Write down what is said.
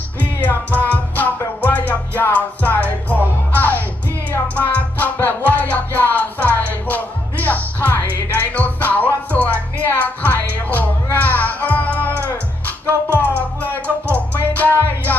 พี่อย่ามาทำแบบว่าหยาบหยาบๆใส่ผมไอพี่อย่ามาทำแบบว่าหยาบหยาบๆใส่ผมเนี่ยไข่ไดโนเสาร์อะส่วนเนี่ยไข่หงส์อ่ะเออก็บอกเลยก็ผมไม่ได้อยาก